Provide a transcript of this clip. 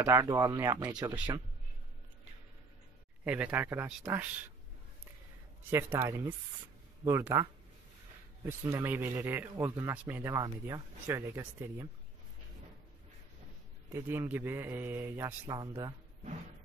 Kadar doğalını yapmaya çalışın. Evet arkadaşlar. Şeftalimiz burada. Üstünde meyveleri olgunlaşmaya devam ediyor. Şöyle göstereyim. Dediğim gibi yaşlandı.